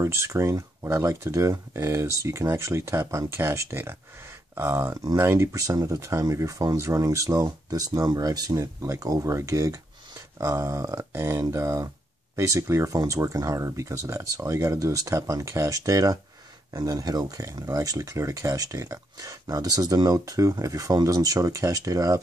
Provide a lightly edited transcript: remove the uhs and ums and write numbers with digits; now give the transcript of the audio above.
Screen, what I like to do is you can actually tap on cache data. 90% of the time, if your phone's running slow, this number, I've seen it like over a gig, and basically your phone's working harder because of that. So all you got to do is tap on cache data and then hit OK, and it'll actually clear the cache data. Now this is the Note 2. If your phone doesn't show the cache data option,